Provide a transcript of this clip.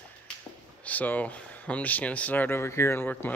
So I'm just gonna start over here and work my